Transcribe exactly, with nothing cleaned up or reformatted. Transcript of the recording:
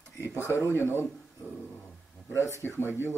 И похоронен он в братских могилах.